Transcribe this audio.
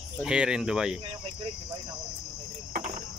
Here in Dubai.